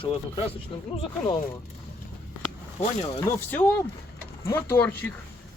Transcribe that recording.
Лакокрасочним, ну, зекономило. Поняли? Ну, в цілому моторчик.